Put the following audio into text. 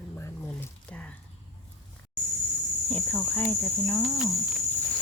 มานมือนี่ จ้า เห็ดเขาไข่จ้ะพี่น้อง